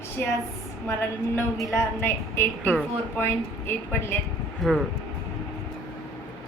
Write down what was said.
आज मला नववीला 84.8 पडलेत.